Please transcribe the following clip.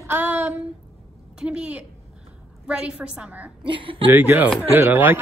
Can it be ready for summer? There you go. Good. I like